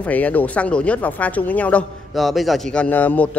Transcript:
Phải đổ xăng đổ nhớt vào pha chung với nhau đâu. Rồi bây giờ chỉ cần một.